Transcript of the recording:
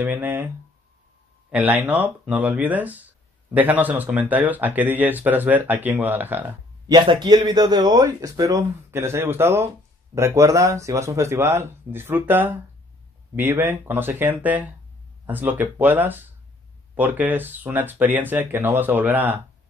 Viene el line-up, no lo olvides. Déjanos en los comentarios a qué DJ esperas ver aquí en Guadalajara. Y hasta aquí el video de hoy, espero que les haya gustado. Recuerda, si vas a un festival, disfruta, vive, conoce gente, haz lo que puedas, porque es una experiencia que no vas a volver a